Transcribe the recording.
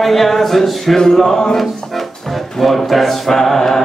Jezus geland, wordt des.